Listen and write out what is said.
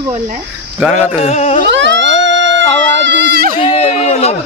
बोलना है। गाना गाते हुए। आवाज गूंजनी चाहिए, ये भी बोलो।